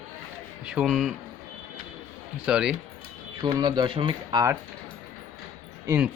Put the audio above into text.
0.8 ইঞ্চি।